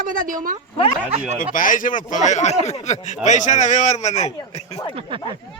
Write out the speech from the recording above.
બધા દેવમાં. ભાઈ છે પણ પૈસાના વ્યવહારમાં નહીં.